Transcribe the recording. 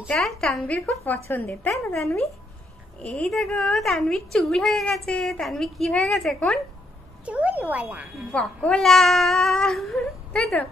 এটা তানভীর খুব পছন্দের, তাই না তানভি? এই দেখো তানভীর চুল হয়ে গেছে। তানভি কি হয়ে গেছে এখন? চুলওয়ালা। বকলা, তাই তো?